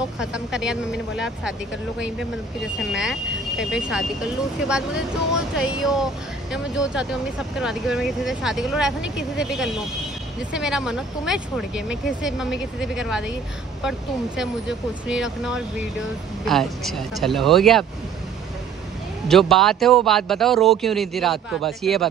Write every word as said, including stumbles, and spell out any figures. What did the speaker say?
ख़त्म कर दिया। मम्मी ने बोला आप शादी कर लो कहीं पे, मतलब कि जैसे मैं कहीं पे शादी कर लूँ, उसके बाद मुझे जो चाहिए हो या मैं जो चाहती हूँ मम्मी सब करवा देगी, और मैं किसी से शादी कर लूँ, और ऐसा नहीं किसी से भी कर लूँ जिससे मेरा मन हो, तुम्हें छोड़ के मैं किसी मम्मी किसी से भी करवा देगी, पर तुमसे मुझे कुछ नहीं रखना। और वीडियो अच्छा चलो हो गया, जो बात है वो बात बताओ, रो क्यों रही थी रात को, बस ये बताओ।